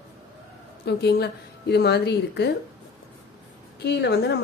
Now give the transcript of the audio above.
ஓகேங்களா? இது மாதிரி இருக்குது. கீழே வந்து நம்ம